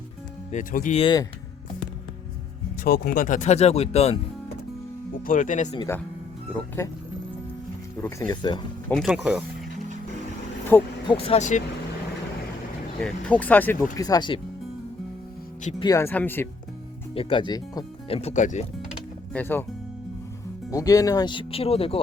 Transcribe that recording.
네, 저기에 저 공간 다 차지하고 있던 우퍼를 떼냈습니다. 이렇게 생겼어요. 엄청 커요. 폭 40, 예, 폭 40, 높이 40, 깊이 한 30, 얘까지, 앰프까지 해서 무게는 한 10kg 될 것.